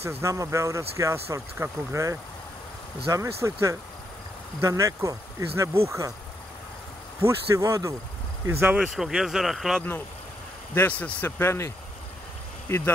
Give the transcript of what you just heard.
Znamo beogradski asfalt kako greje. Zamislite da neko iz nebuha pusti vodu iz Zavojskog jezera hladnu 10 stepeni i da